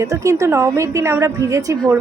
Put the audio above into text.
তো কিন্তু নবমীর দিন আমরা ভিজেছি ভোর।